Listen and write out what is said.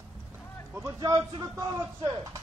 Pododdziały przygotować się!